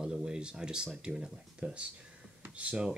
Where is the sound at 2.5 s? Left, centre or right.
Right.